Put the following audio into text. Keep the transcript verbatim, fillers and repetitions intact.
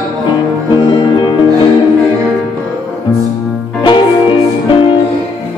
Water and hear the birds.